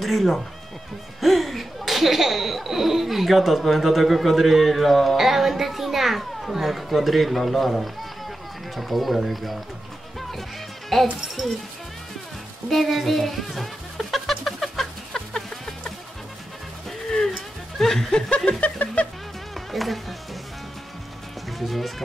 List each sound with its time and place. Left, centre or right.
0.0 s speech: centre
10.9 s speech: centre
12.6 s speech: centre
14.3 s chicken: centre
17.7 s speech: centre
18.6 s a sound: left
19.5 s music: centre
21.5 s speech: centre